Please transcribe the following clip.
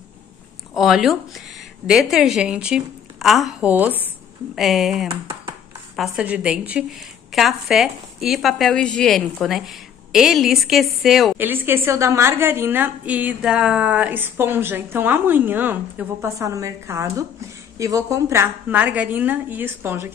Óleo, detergente, arroz, pasta de dente, café e papel higiênico, né? Ele esqueceu da margarina e da esponja. Então, amanhã eu vou passar no mercado e vou comprar margarina e esponja.